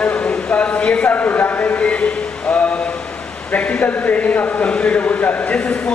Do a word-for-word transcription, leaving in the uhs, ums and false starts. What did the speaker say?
उनका C S R programme है कि प्रैक्टिकल ट्रेनिंग आप कंप्लीट हो, जिस स्कूल।